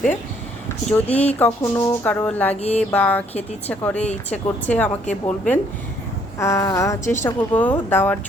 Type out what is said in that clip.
যদি কখনো কারো লাগে বা খেতে ইচ্ছা করে, ইচ্ছে করছে, আমাকে বলবেন, চেষ্টা করব দেওয়ার।